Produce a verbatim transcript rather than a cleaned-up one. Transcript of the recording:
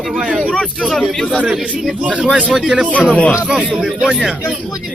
Прокурор сказав, Заховай свій телефон, Чого? собі, поняв?